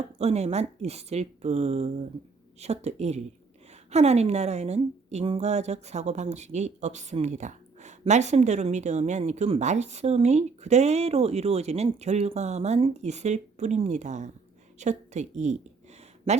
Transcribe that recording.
은혜만 있을 뿐. 쇼트 1. 하나님 나라에는 인과적 사고방식이 없습니다. 말씀대로 믿으면 그 말씀이 그대로 이루어지는 결과만 있을 뿐입니다. 쇼트 2.